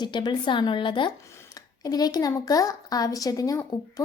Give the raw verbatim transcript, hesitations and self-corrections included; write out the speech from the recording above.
Vegetables ആണുള്ളത്. ഇതിലേക്ക് നമുക്ക് ആവശ്യത്തിന് ഉപ്പും.